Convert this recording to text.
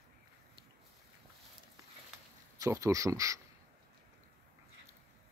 Çox turşumuş.